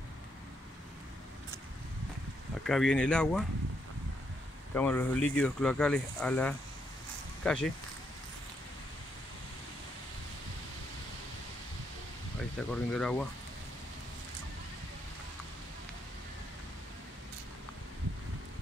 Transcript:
Acá viene el agua. Sacamos los líquidos cloacales a la calle. Ahí está corriendo el agua.